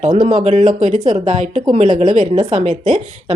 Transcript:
ഒന്ന് മുകളിലൊക്കെ ഒരു ചെറുതായിട്ട് കുമിളകൾ വരുന്ന സമയത്ത്.